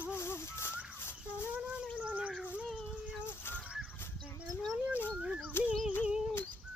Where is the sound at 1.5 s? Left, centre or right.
Right.